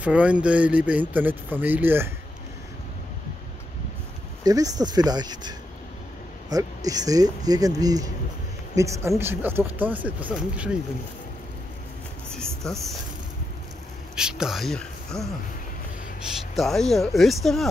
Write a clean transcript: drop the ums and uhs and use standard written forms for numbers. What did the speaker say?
Freunde, liebe Internetfamilie, ihr wisst das vielleicht, weil ich sehe irgendwie nichts angeschrieben. Ach doch, da ist etwas angeschrieben. Was ist das? Steyr. Ah, Steyr, Österreich.